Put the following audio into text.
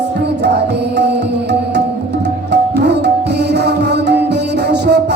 জলে মুক্তির মন্দির।